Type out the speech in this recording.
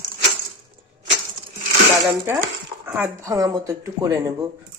বাদামটা আধ ভাঙা মতো একটু করে নেব।